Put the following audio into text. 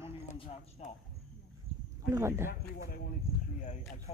Look at that.